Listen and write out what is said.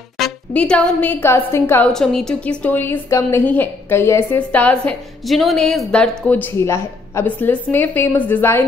B town में casting couch और me too की स्टोरीज कम नहीं है। कई ऐसे स्टार्स हैं जिन्होंने इस दर्द को झेला है। अब इस लिस्ट में फेमस डिजाइनर।